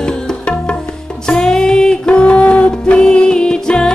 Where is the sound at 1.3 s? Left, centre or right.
Centre.